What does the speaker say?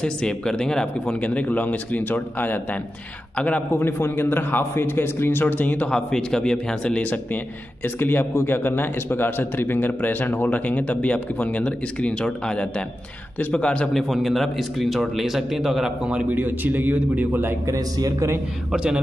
से सेव कर देंगे और आपके फ़ोन के अंदर एक लॉन्ग स्क्रीनशॉट आ जाता है। अगर आपको अपने फ़ोन के अंदर हाफ पेज का स्क्रीनशॉट चाहिए तो हाफ पेज का भी आप यहाँ से ले सकते हैं। इसके लिए आपको क्या करना है, इस प्रकार से 3 finger press and hold रखेंगे तब भी आपके फ़ोन के अंदर स्क्रीनशॉट आ जाता है। तो इस प्रकार से अपने फ़ोन के अंदर आप स्क्रीनशॉट ले सकते हैं। तो अगर आपको हमारी वीडियो अच्छी लगी हो तो वीडियो को लाइक करें, शेयर करें और चैनल।